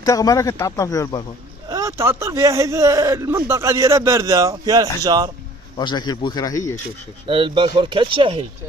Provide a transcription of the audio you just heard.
تغمره كتعطل فيها الباكور. تعطل فيها حيث المنطقة ديالها باردة فيها الحجار. واش لكن البوكره هي شوف شوف شوف. الباكور كتشهي.